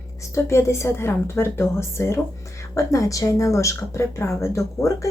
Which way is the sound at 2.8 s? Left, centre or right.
Left.